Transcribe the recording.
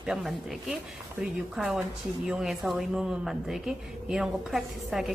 답변 만들기, 그리고 육하원칙 이용해서 의문문 만들기 이런 거 practice하게.